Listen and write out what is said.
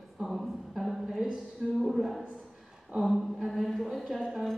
Find a place to rest. And I joined Jetline.